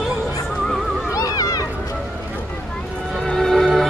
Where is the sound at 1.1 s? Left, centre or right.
Left.